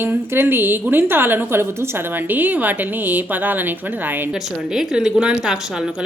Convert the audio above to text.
క్రింది గుణింతాలను కలుపుతూ చదవండి, వాటిని పదాలు అనేటువంటి రాయండి. ఇక్కడ చూడండి, క్రింది గుణాంతాక్షరాలను.